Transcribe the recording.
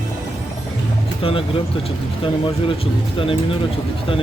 İki tane grand açıldı, iki tane majör açıldı, iki tane minör açıldı, iki tane.